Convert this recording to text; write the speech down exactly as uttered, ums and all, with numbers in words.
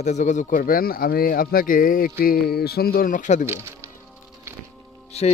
সাথে যোগাযোগ করবেন, আমি আপনাকে একটি সুন্দর নকশা দিব। সেই।